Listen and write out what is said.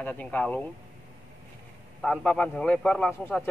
Cacing kalung. Tanpa panjang lebar langsung saja.